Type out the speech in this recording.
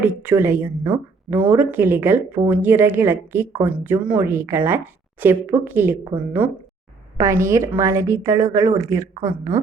ചിറകടിച്ചുലയുന്നു. നൂറു കിളികൾ പൂഞ്ചിറകിളക്കി കൊഞ്ചും മൊഴികളാൽ ചെപ്പു കിലുക്കുന്നു. പനീർ മലരിതളുകളുതിർക്കുന്നു.